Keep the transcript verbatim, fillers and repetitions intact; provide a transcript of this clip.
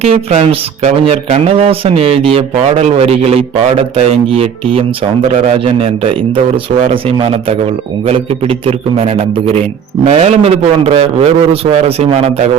Okay friends, கவிஞர் கண்ணதாசன் எழுதிய பாடல் வரிகளை பாடத் தயங்கிய டி எம் சவுந்தரராஜன் என்ற இந்த ஒரு சுவாரஸ்யமான தகவல் உங்களுக்கு பிடித்திருக்கும் என நம்புகிறேன். மேலும் இது போன்ற வேறொரு சுவாரஸ்யமான தகவல்.